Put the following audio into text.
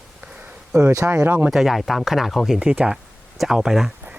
เออใช่ร่องมันจะใหญ่ตามขนาดของหินที่จะเอาไปนะ